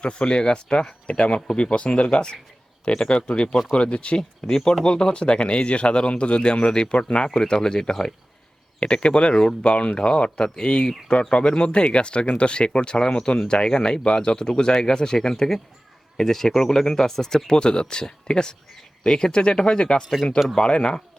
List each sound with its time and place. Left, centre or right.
0.0 s speech: left
4.2 s speech: centre
4.9 s speech: left